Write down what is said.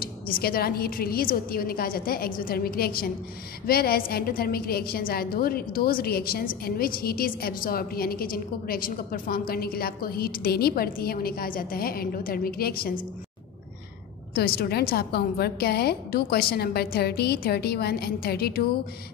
जिसके दौरान heat release होती है, उन्हें कहा जाता है exothermic reaction. Whereas endothermic reactions are those reactions in which heat is absorbed, यानी कि जिनको रिएक्शन को परफॉर्म करने के लिए आपको हीट देनी पड़ती है, उन्हें कहा जाता है एंडोथर्मिक रिएक्शंस। तो स्टूडेंट्स, आपका होमवर्क क्या है? Do question number 30, 31 and 32।